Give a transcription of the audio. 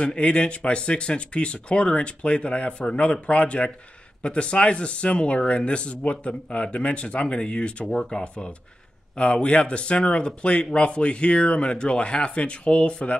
An 8-inch by 6-inch piece of 1/4-inch plate that I have for another project, but the size is similar, and this is what the dimensions I'm going to use to work off of. We have the center of the plate roughly here. I'm going to drill a 1/2-inch hole for that